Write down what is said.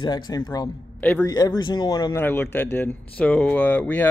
Exact same problem. Every single one of them that I looked at did. So we have.